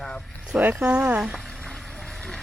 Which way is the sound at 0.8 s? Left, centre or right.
Right.